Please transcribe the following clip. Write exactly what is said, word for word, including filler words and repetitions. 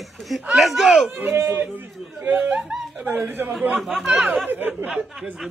Let's go.